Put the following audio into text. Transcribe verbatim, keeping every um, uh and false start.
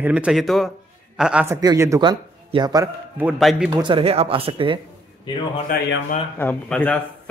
Helmet चाहिए तो आ, आ सकते हो ये दुकान, यहाँ पर बहुत बाइक भी बहुत सारे हैं, आप आ सकते हैं। Hero, Honda, Yamaha, Bajaj.